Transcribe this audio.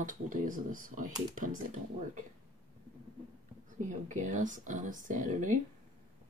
Multiple days of this. Oh, I hate pens that don't work. So you have gas on a Saturday.